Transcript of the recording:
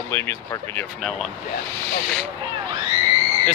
Only amusement park video from now on. Yeah.